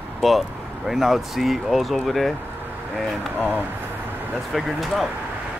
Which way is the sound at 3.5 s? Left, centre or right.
Right.